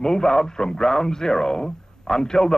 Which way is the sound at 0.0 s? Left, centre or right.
Left.